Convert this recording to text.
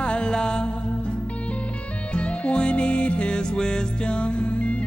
Love. We need his wisdom.